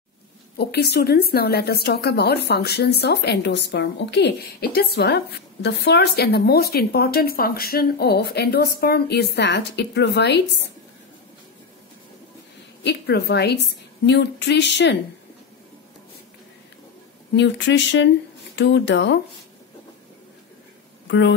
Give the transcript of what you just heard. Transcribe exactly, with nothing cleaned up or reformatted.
Okay students, now let us talk about functions of endosperm. Okay, it is what the first and the most important function of endosperm is that it provides it provides nutrition nutrition to the growing.